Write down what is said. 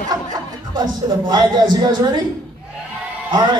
Questionable. All right, guys, you guys ready? All right.